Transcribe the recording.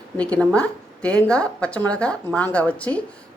இன்றைக்கி நம்ம தேங்காய், பச்சை மிளகாய், மாங்காய் வச்சு